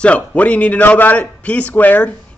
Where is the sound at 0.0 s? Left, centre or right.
Left.